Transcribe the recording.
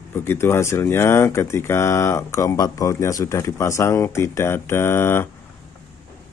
Begitu hasilnya ketika keempat bautnya sudah dipasang, tidak ada.